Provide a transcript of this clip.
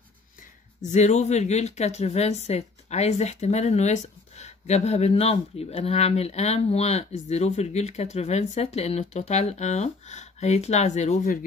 0,87. عايز احتمال انه يسقط، جابها بال nombre، يبقى أنا هعمل 1 moins 0,87 لأن ال total 1 هيطلع.